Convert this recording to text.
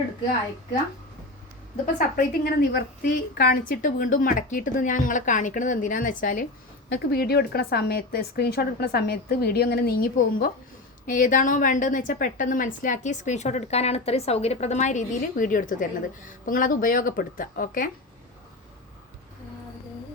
എടുക്കുക, അയക്കുക. ഇതിപ്പോൾ സെപ്പറേറ്റ് ഇങ്ങനെ നിവർത്തി കാണിച്ചിട്ട് വീണ്ടും മടക്കിയിട്ട് ഇത് ഞാൻ നിങ്ങളെ കാണിക്കണത് എന്തിനാന്ന് വെച്ചാൽ, നിങ്ങൾക്ക് വീഡിയോ എടുക്കുന്ന സമയത്ത്, സ്ക്രീൻഷോട്ട് എടുക്കുന്ന സമയത്ത് വീഡിയോ ഇങ്ങനെ നീങ്ങി പോകുമ്പോൾ ഏതാണോ വേണ്ടതെന്ന് വെച്ചാൽ പെട്ടെന്ന് മനസ്സിലാക്കി സ്ക്രീൻഷോട്ട് എടുക്കാനാണ് ഇത്രയും സൗകര്യപ്രദമായ രീതിയിൽ വീഡിയോ എടുത്ത് തരുന്നത്. അപ്പോൾ നിങ്ങളത് ഉപയോഗപ്പെടുത്തുക. ഓക്കെ.